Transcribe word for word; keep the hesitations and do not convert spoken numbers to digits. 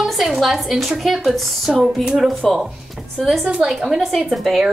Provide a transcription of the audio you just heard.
I want to say less intricate, but so beautiful. So this is like, I'm gonna say it's a bear.